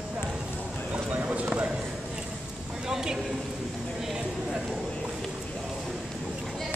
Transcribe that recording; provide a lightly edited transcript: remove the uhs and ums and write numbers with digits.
Don't kick.